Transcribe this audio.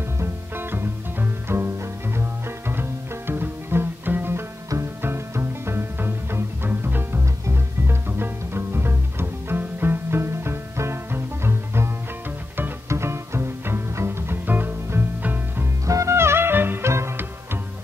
(no speech)